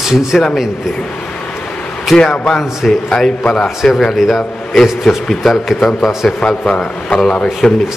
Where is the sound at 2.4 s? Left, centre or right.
Centre.